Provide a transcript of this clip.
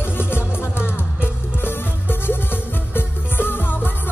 ที่เดี๋ยวไปทำมา สู้ของคน